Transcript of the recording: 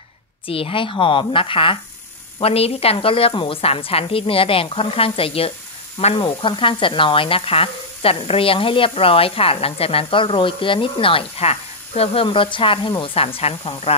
จี่ให้หอมนะคะ วันนี้พี่กันก็เลือกหมู3ชั้นที่เนื้อแดงค่อนข้างจะเยอะ มันหมูค่อนข้างจะน้อยนะคะ จัดเรียงให้เรียบร้อยค่ะ หลังจากนั้นก็โรยเกลือนิดหน่อยค่ะ เพื่อเพิ่มรสชาติให้หมู3ชั้นของเรา